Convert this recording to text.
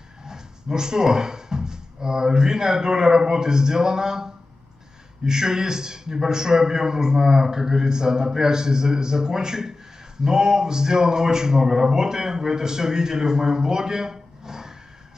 Ну что, львиная доля работы сделана. Еще есть небольшой объем, нужно, как говорится, напрячься и закончить. Но сделано очень много работы. Вы это все видели в моем блоге.